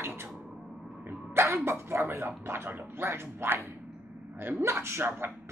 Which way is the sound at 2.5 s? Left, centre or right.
Right.